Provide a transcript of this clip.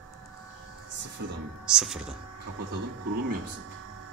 Sıfırdan mı? Sıfırdan. Kapatalım. Kurulum yapsın.